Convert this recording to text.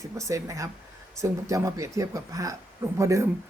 40%นะครับ ซึ่งผมจะมาเปรียบเทียบกับพระหลวงพ่อเดิม